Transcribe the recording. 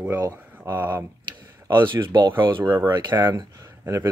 Will. I'll just use bulk hose wherever I can, and if it